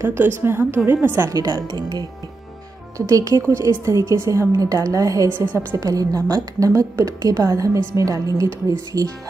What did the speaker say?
तो इसमें हम थोड़े मसाले डाल देंगे। तो देखिए कुछ इस तरीके से हमने डाला है इसे। सबसे पहले नमक के बाद हम इसमें डालेंगे थोड़ी सी